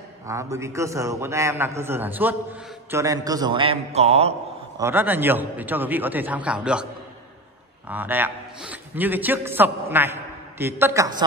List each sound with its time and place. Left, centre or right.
0.3 s a man's voice: centre
4.7 s a man's voice: centre
7.9 s a man's voice: centre